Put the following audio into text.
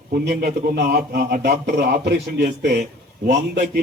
పుణ్యం కట్టుకున్న ఆ డాక్టర్ ఆపరేషన్ చేస్తే 100.